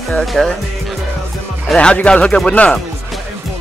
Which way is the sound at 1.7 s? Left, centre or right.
Centre.